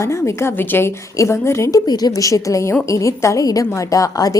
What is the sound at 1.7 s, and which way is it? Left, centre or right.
A woman's voice, left.